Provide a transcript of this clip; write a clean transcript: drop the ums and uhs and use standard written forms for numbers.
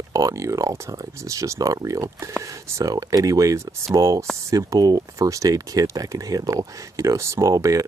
on you at all times. It's just not real. So anyways, small, simple first aid kit that can handle, you know, small